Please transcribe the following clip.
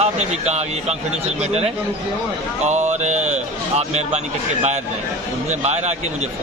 आपने भी कहा ये कॉन्फिडेंशियल मैटर है और आप मेहरबानी करके बाहर जाएं। उन्होंने बाहर आके मुझे।